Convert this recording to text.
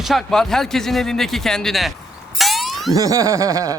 Bıçak var. Herkesin elindeki kendine.